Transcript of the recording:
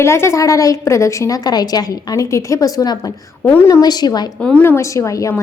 बेलाच्या झाडाला एक प्रदक्षिणा करायची आहे आणि तिथे बसून आपण ओम नमः शिवाय, ओम नमः शिवाय या.